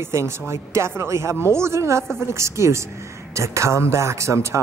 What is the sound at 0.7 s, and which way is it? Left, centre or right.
Speech, right.